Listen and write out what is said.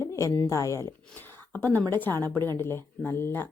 എന്തായാലും. അപ്പം നമ്മുടെ ചാണകപ്പൊടി കണ്ടില്ലേ, നല്ല